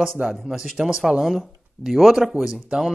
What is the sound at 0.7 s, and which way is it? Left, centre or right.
Speech, centre.